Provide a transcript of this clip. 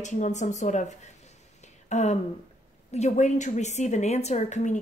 On some sort of, you're waiting to receive an answer or communication.